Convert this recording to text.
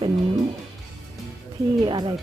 เป็น ที่อะไร